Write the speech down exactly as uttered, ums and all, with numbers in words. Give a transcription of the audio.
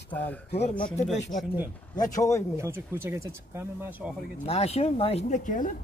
To'rt marta, besh marta. Ya cho'g'aymi? Ko'cha ko'chagacha chiqqanmi mana shu oxirigacha? Mana shu, mana shunday kelib.